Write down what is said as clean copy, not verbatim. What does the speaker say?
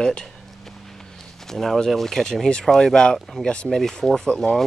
And I was able to catch him. He's probably about, I'm guessing maybe 4 foot long.